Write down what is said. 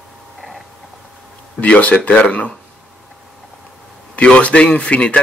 Dios eterno, Dios de infinita